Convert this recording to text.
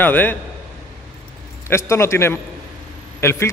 ¿Eh? Esto no tiene... El filtro.